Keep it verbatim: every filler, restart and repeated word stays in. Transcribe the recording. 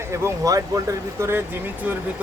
এবং হোয়াইট গোল্ডের ভিতরে, জিমিচুর ভিতরে।